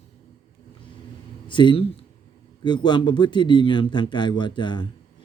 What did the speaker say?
ศีล คือความประพฤติที่ดีงามทางกายวาจา